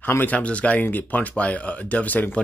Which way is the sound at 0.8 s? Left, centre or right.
Left.